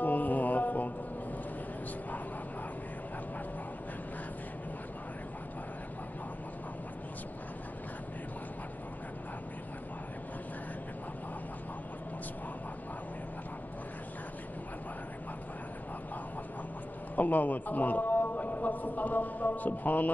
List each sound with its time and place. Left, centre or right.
0.0 s music: left
17.1 s a man's voice: left